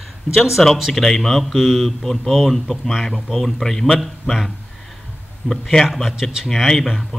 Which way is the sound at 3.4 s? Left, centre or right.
Centre.